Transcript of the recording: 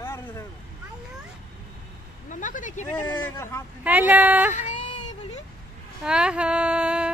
मम्मा को देखिए बेटा। हेलो। आहा।